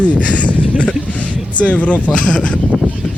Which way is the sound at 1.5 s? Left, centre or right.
Left.